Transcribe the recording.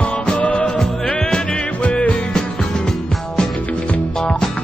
Any way you do.